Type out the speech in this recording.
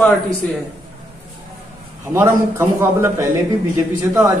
Party से है? हमारा मुख्य मुकाबला पहले भी बीजेपी से था, आज।